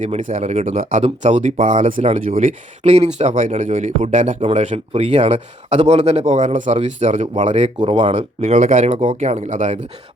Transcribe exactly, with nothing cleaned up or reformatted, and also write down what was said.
Money salary കിട്ടുന്നത്. അതും Saudi പാലസിലാണ് ജോലി. ക്ലീനിങ് സ്റ്റാഫായിട്ടാണ് ജോലി. Food and accommodation free ആണ്. അതുപോലെ തന്നെ പോകാനുള്ള സർവീസ് ചാർജ് വളരെ കുറവാണ്. നിങ്ങളുടെ കാര്യങ്ങളൊക്കെ ഓക്കെ ആണെങ്കിൽ, അതായത്.